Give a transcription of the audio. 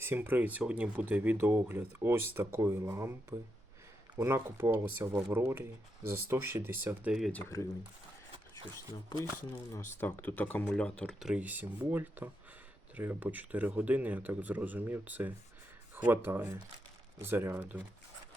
Всім привіт! Сьогодні буде відеоогляд ось такої лампи. Вона купувалася в Аврорі за 169 гривень. Щось написано у нас. Так, тут акумулятор 3,7 вольта, 3 або 4 години, я так зрозумів, це хватає заряду.